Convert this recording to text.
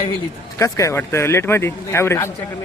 कसं काय वाटतं लेटमध्ये ॲव्हरेज?